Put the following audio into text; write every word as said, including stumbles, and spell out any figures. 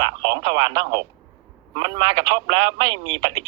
ของทวารทั้งหก มันมากระทบแล้วไม่มีปฏิ